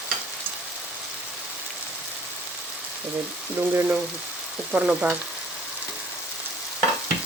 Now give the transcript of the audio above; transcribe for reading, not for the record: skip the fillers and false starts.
હવે ડુંગળીનો ઉપરનો ભાગ.